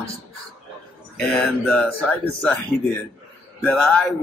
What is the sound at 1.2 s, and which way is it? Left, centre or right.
Speech, centre.